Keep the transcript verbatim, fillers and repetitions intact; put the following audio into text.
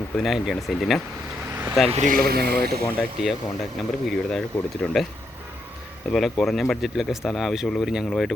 മുപ്പതിനായിരം രൂപയാണ് സെൻറ്റിന്. താല്പര്യമുള്ളവർ ഞങ്ങളുമായിട്ട് കോൺടാക്ട് ചെയ്യുക. കോൺടാക്ട് നമ്പർ വീഡിയോയുടെ താഴെ കൊടുത്തിട്ടുണ്ട്. അതുപോലെ കുറഞ്ഞ ബഡ്ജറ്റിലൊക്കെ സ്ഥലം ആവശ്യമുള്ളവർ ഞങ്ങളുമായിട്ട്.